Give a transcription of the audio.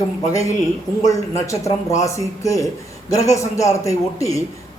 வகையில் உங்கள் நட்சத்திரம் ராசிக்கு கிரக சஞ்சாரத்தை ஒட்டி.